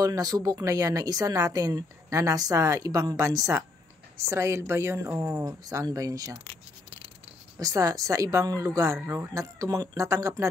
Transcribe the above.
Nasubok na yan ng isa natin na nasa ibang bansa. Israel ba yun o saan ba yun siya? Basta sa ibang lugar, no? Natanggap na.